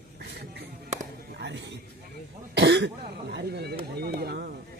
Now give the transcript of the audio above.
Lorry மேலே போய் dive அடிக்கிறான்.